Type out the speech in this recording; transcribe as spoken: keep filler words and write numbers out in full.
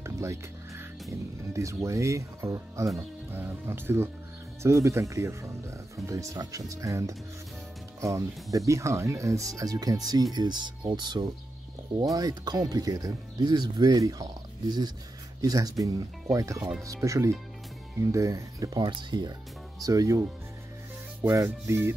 Like in this way, or I don't know. Um, I'm still, it's a little bit unclear from the from the instructions. And um, the behind, as as you can see, is also quite complicated. This is very hard. This is this has been quite hard, especially in the, the parts here. So you where the